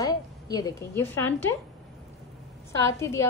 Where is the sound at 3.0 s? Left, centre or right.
Centre.